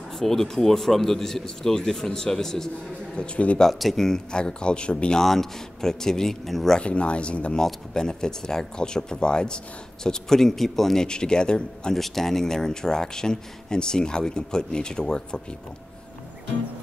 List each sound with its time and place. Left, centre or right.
0.2 s speech: centre
3.2 s speech: left
3.6 s speech: centre
5.2 s speech: centre
6.8 s speech: left
7.5 s speech: centre
11.9 s speech: centre